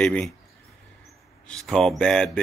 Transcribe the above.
Baby. She's called Bad.